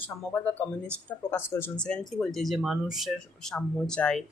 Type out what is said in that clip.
সাম্যবাদ বা কমিউনিস্টরা প্রকাশ করেছিলেন। সেখানে কী বলছে যে মানুষের সাম্য চাই।